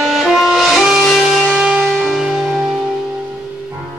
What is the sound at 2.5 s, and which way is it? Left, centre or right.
Music, centre.